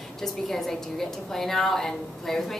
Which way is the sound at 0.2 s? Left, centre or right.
Centre.